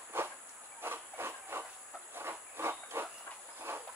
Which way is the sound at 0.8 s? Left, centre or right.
Right.